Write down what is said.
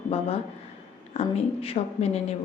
বাবা, আমি সব মেনে নেব।